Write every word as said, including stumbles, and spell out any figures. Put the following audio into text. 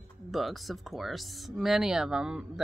Books, of course. Many of them.